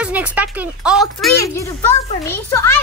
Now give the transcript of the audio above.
Wasn't expecting all three of you to vote for me, so I